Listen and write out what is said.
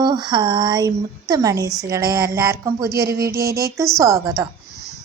Hi മുത്തുമണീസുകളെ, എല്ലാവർക്കും പുതിയൊരു വീഡിയോയിലേക്ക് സ്വാഗതം.